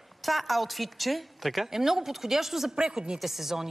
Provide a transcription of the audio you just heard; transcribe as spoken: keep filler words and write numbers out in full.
Това аутфитче Така? е много подходящо за преходните сезони.